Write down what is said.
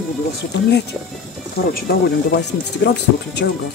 Буду вас утомлять. Короче, доводим до 80 градусов, выключаю газ.